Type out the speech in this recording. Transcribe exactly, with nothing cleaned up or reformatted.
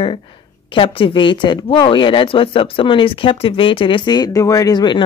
Captivated. Whoa, yeah, that's what's up. Someone is captivated. You see, the word is written.